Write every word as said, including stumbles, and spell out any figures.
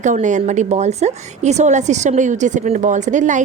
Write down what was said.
ఉన్నాయి అనమాట ఈ బాల్స్. ఈ సోలార్ సిస్టంలో యూజ్ చేసేటువంటి బాల్స్ అని లైట్.